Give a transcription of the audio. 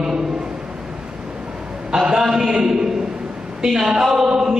At dahil tinatawag